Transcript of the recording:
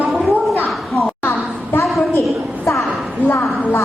ร่วมกับหอด้านธุรกิจจากหลากหลาย